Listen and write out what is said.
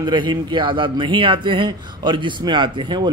रहीम के आदाद नहीं आते हैं और जिसमें आते हैं वो।